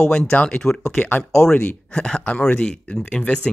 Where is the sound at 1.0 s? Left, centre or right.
Left.